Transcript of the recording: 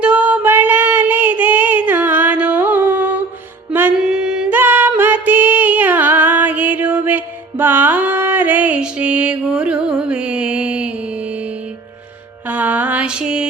ಬಳಲಿದೆ ನಾನು, ಮಂದಮತಿಯಾಗಿರುವೆ ಬಾರೈ ಶ್ರೀ ಗುರುವೇ. ಆಶಿ.